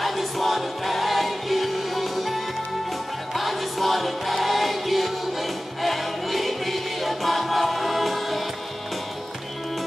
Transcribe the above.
I just wanna thank you. I just wanna thank you with every beat of my heart.